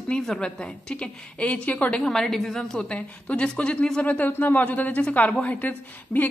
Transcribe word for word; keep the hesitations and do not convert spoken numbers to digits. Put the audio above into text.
जितनी जरूरत है, ठीक है। एज के अकॉर्डिंग हमारे डिविजन्स होते हैं, तो जिसको जितनी जरूरत है उतना मौजूद है। जैसे कार्बोहाइड्रेट्स भी।